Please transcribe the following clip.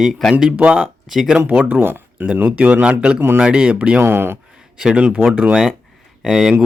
கண்டிப்பாக சீக்கிரம் போட்டுருவோம். இந்த 101 நாட்களுக்கு முன்னாடி எப்படியும் ஷெட்யூல் போட்டுருவேன். எங்கள்.